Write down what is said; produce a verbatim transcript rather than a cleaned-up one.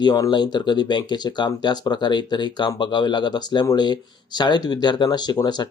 Online तर कधी बँकेचे काम, त्याचप्रकारे इतरही काम बघावे लागत असल्यामुळे शाळेत विद्यार्थ्यांना शिकवण्यासाठी.